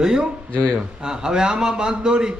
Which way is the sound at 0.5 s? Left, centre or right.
Left.